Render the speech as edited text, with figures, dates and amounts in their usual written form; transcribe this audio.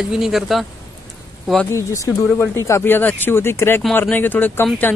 भी नहीं करता। बाकी जिसकी ड्यूरेबिलिटी काफ़ी ज़्यादा अच्छी होती है, क्रैक मारने के थोड़े कम चांसेस।